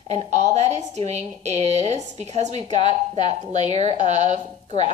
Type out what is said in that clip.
And all that is doing is, because we've got that layer of